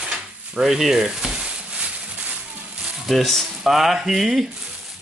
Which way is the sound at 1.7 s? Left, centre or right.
Right.